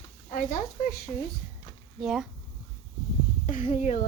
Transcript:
Are those for shoes? Yeah. You're.